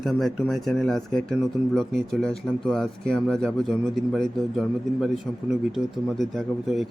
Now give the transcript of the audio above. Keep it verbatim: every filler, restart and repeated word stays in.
Welcome back to my channel. আজকে একটা নতুন ব্লগ নিয়ে চলে আসলাম। তো আজকে আমরা যাব জন্মদিন বাড়ি। তো জন্মদিন বাড়ির সম্পূর্ণ ভিডিও তোমাদের দেখাবো। তো।